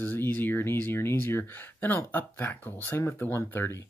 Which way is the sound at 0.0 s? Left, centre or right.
Left.